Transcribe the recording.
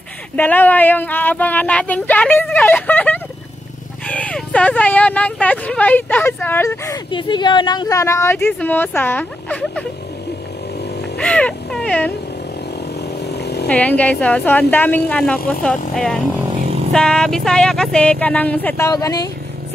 Dalawa yung aabangan nating challenge ngayon. Sasayaw ng touch by touch or sisigaw ng sana all chismosa. Ayan. Ayan guys, oh. So ang daming ano kusot. Ayan. Sa Bisaya kasi kanang sa tawag ani.